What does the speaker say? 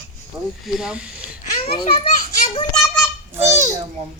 ওই কি নাম? আমরা সবাই আগুন।